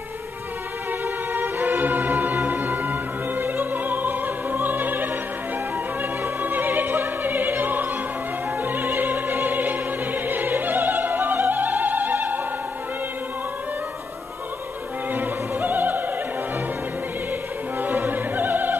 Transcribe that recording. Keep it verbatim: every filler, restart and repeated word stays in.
(no speech)